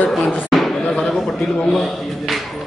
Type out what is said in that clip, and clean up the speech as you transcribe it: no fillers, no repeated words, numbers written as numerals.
5 میں ساریاں کول پٹی لواؤں گا۔